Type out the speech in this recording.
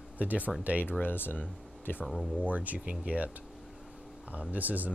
The different Daedras and different rewards you can get. This is the